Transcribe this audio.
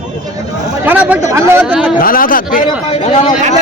म्हणा फक्त भांडलं. झालं आता.